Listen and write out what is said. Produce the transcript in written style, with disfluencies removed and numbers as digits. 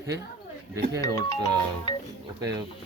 দেখে ওকে।